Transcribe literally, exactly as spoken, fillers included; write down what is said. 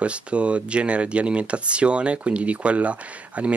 Questo genere di alimentazione, quindi di quella alimentazione.